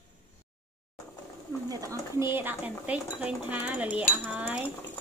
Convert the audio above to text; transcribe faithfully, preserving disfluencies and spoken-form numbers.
អ្នកទាំងអស់គ្នាដាក់តែបន្តិចឃើញថារលាយអស់ហើយ។